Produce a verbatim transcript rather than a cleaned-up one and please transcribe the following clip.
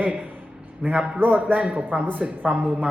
นะครับโลดแล่นกับความรู้สึกความมัวเมา